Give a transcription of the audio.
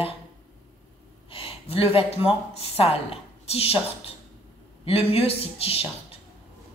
Le vêtement sale, t-shirt. Le mieux, c'est t-shirt.